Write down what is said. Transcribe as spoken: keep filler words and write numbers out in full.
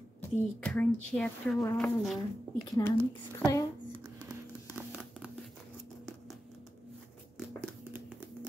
The current chapter we're on in our economics class.